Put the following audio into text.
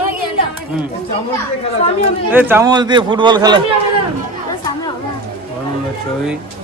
এই চামচ দিয়ে ফুটবল খেলা। ছবি।